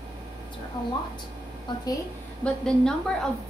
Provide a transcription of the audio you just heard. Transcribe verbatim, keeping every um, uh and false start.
These are a lot, okay? But the number of